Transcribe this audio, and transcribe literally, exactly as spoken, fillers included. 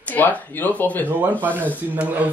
What? You don't forfeit? No one partner is sitting now.